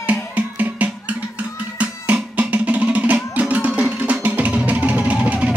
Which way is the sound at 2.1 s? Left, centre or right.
Centre.